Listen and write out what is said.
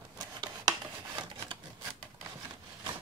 (no speech)